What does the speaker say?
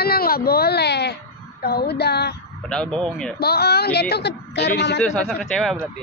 Nggak boleh. Ya udah. Padahal bohong ya. Bohong, dia tuh ke rumah jadi di situ Salsa kecewa berarti.